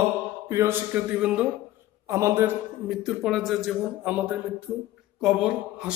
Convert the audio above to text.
প্রিয় শিক্ষার্থীবৃন্দ, আমাদের মৃত্যুর পরে যে জীবন, আমাদের মৃত্যু, কবর,